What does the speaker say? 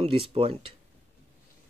This point.